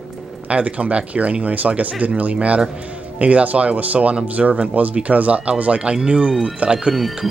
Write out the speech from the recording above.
I had to come back here anyway, so I guess it didn't really matter. Maybe that's why I was so unobservant, was because I was like, I knew that I couldn't